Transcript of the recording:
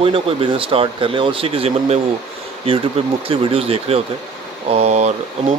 कोई ना कोई बिज़नेस स्टार्ट कर लें और उसी के ज़िमन में वो यूट्यूब पे मुख्तलिफ वीडियोज़ देख रहे होते हैं। और।